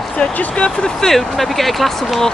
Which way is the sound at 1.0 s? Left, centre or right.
Centre.